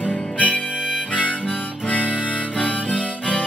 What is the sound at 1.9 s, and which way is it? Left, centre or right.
Harmonica, left.